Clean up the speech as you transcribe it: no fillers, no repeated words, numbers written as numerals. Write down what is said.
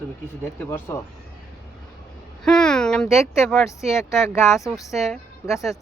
তুমি কিছু দেখতে পারছো? আমি দেখতে পারছি একটা গাছ উঠছে, গাছের।